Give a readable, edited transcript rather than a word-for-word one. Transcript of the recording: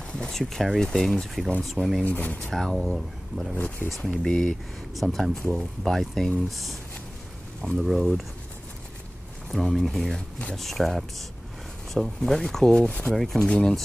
Lets you carry things if you're going swimming, bring a towel or whatever the case may be. Sometimes we'll buy things on the road, throw them in here. You got straps. So very cool, very convenient.